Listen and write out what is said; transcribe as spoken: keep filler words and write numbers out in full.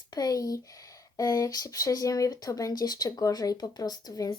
I e, jak się przeziębię, to będzie jeszcze gorzej po prostu, więc.